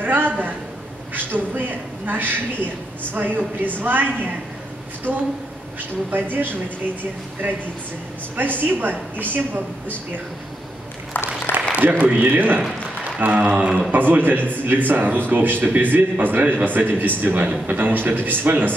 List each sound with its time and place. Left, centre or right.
0.0 s a sound: right
1.1 s a man's voice: right
8.5 s a man's voice: right
11.1 s applause: left
11.7 s a man's voice: right
13.7 s a man's voice: centre
13.9 s a man's voice: right